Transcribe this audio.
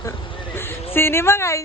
Cinema.